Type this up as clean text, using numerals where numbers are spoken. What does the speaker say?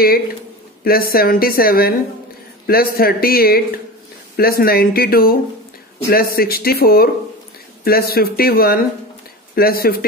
8 plus 77 plus 38 plus 92 plus 64 plus 51 plus 50.